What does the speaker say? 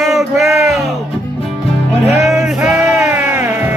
Ground. But